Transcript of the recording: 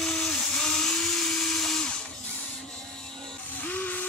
(no speech)